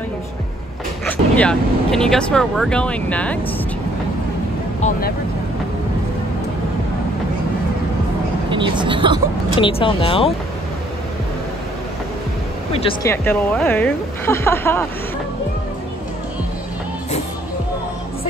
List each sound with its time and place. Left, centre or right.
1.0 s speech: centre
8.5 s speech: centre
9.6 s speech: left
13.1 s speech: centre